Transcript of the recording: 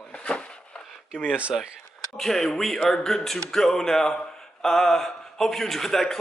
Give me a sec. Okay, we are good to go now. Hope you enjoyed that clip.